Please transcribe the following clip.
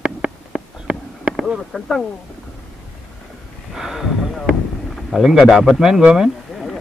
Terus kencang. Paling nggak dapat men gua men.